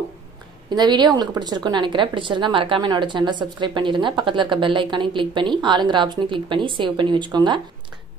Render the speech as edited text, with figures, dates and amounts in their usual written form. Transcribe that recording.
இந்த வீடியோ உங்களுக்கு பிடிச்சிருக்கும்னு நினைக்கிறேன். பிடிச்சிருந்தா மறக்காம என்னோட சேனலை சப்ஸ்கிரைப் பண்ணிடுங்க. பக்கத்தில் இருக்க பெல் ஐக்கானையும் கிளிக் பண்ணி ஆளுங்கிற ஆப்ஷனையும் கிளிக் பண்ணி சேவ் பண்ணி வச்சுக்கோங்க.